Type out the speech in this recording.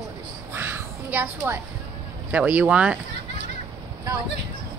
Wow. And guess what? Is that what you want? No.